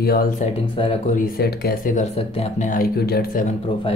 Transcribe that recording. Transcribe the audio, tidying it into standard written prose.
All settings वगैरह को reset कैसे कर सकते हैं अपने iQOO Z7 profile.